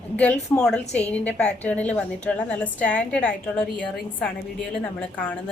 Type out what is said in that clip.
Gulf model ചെയിനിന്റെ പാറ്റേണിൽ വന്നിട്ടുള്ള നല്ല സ്റ്റാൻഡേർഡ് ആയിട്ടുള്ള ഒരു ഇയറിംഗ്സ് ആണ് വീഡിയോയിൽ നമ്മൾ കാണുന്നത്.